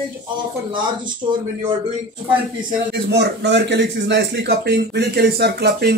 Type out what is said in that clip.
Of a large stone when you are doing supine PCNL is more. Lower calyx is nicely cupping, middle calyx are clupping.